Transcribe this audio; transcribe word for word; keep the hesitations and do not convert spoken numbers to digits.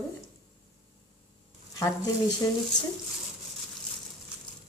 হাত দিয়ে মিশিয়ে নিচ্ছি।